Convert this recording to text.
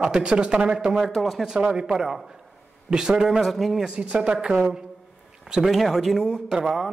A teď se dostaneme k tomu, jak to vlastně celé vypadá. Když sledujeme zatmění měsíce, tak přibližně hodinu trvá,